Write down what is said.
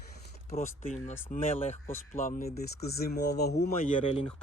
Простий у нас нелегкосплавний диск, зимова гума, є релінг.